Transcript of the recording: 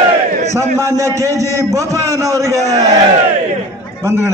ಸನ್ಮಾನ್ಯ KG ಬೋಪಯ್ಯನವರಿಗೆ. ಬಂಧುಗಳೇ.